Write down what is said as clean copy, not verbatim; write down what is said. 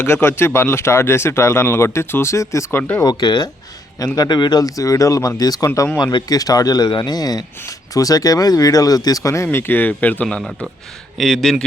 దగ్గరకు వచ్చి బండ్లు స్టార్ట్ చేసి ట్రయల్ రన్లు కొట్టి చూసి తీసుకుంటే ఓకే. ఎందుకంటే వీడియోలు మనం తీసుకుంటాము, మనం ఎక్కి స్టార్ట్ చేయలేదు, కానీ చూసాకేమో వీడియోలు తీసుకొని మీకు పెడుతున్నా అన్నట్టు. దీనికి.